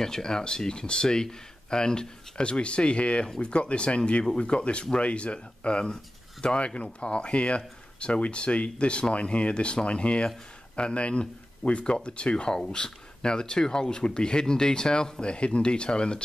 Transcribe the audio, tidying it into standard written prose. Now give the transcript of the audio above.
Sketch it out so you can see. And as we see here, we've got this end view, but we've got this razor diagonal part here. So we'd see this line here, this line here, and then we've got the two holes. Now the two holes would be hidden detail. They're hidden detail in the